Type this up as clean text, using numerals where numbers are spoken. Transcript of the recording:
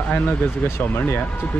安了个这个小门帘，这个。